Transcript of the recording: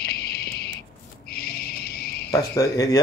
Touch the area.